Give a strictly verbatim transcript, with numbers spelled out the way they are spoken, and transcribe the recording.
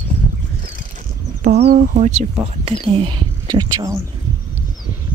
Bỏ hoa chỉ bỏ thế này cho trâu.